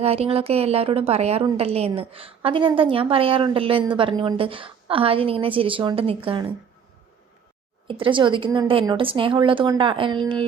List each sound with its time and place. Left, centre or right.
0.0 s a woman's voice: right
7.9 s a woman's voice: centre